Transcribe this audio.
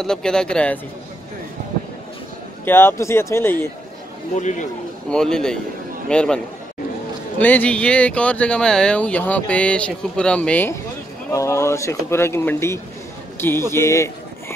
मतलब ਕਿਹਦਾ ਕਿਰਾਇਆ ਸੀ? क्या आप ਤੁਸੀਂ ਇੱਥੋਂ ਹੀ ਲਈਏ? ਮੁੱਲ ਹੀ ਲਈਏ। मेहरबानी। नहीं जी, ये एक और जगह मैं आया हूँ यहाँ पे शेखुपुरा में, और शेखुपुरा की मंडी की ये।